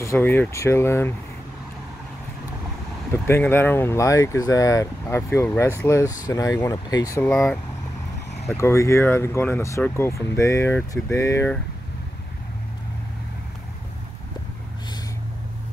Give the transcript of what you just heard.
Just over here chilling. The thing that I don't like is that I feel restless and I want to pace a lot. Like over here, I've been going in a circle from there to there.